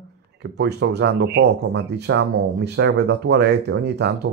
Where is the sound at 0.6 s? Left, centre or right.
Right.